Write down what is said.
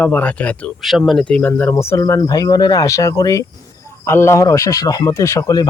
বারাকাতু। সম্মানিত ইমানদার মুসলমান ভাই বোনেরা, আশা করি আল্লাহর অশেষ রহমতে সকলে।